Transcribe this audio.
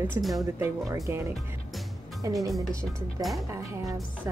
To know that they were organic. And then in addition to that, I have